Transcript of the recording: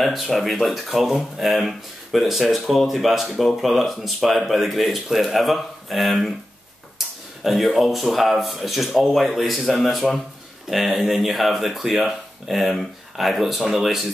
Mids, whatever you'd like to call them, where it says quality basketball products inspired by the greatest player ever. And you also have, it's just all white laces in this one, and then you have the clear aglets on the laces.